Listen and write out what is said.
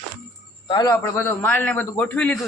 તો હાલો, આપણે બધો માલ ને બધું ગોઠવી લીધું.